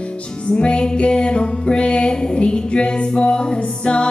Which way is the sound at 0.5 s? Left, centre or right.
Left.